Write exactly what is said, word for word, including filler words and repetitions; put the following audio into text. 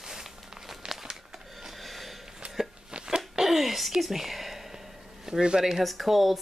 Excuse me. Everybody has colds.